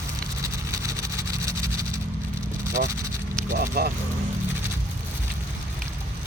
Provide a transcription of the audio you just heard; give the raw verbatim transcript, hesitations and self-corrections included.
พอ พอพอ